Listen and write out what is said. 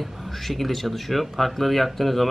Şu şekilde çalışıyor. Parkları yaktığınız zaman.